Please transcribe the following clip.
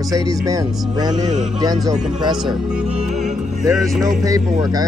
Mercedes-Benz, brand new Denso compressor. There is no paperwork. I